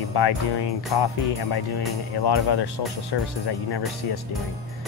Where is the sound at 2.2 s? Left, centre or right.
Left.